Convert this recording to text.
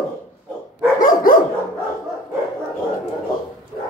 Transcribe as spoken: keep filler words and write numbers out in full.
(no speech)